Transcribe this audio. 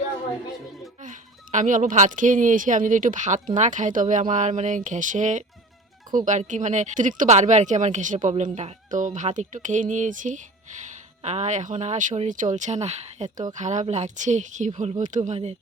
আমি অল্প ভাত খেয়ে নিয়েছি। আমি যদি একটু ভাত না খাই তবে আমার মানে গ্যাসে খুব আর কি মানে অতিরিক্ত বাড়বে আর কি আমার গ্যাসের প্রবলেমটা। তো ভাত একটু খেয়ে নিয়েছি, আর এখন আর শরীর চলছে না, এত খারাপ লাগছে কি বলবো তোমাদের।